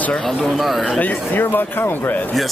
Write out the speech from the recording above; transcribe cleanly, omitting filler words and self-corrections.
Sir? I'm doing all right. Now you're a Mount Carmel grad. Yes,